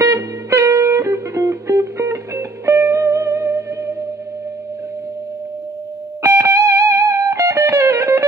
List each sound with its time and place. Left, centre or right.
0.0 s music: right
6.2 s music: right